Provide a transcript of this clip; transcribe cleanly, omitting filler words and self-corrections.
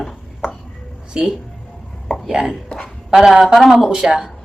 See? Yan. Para mamuo siya.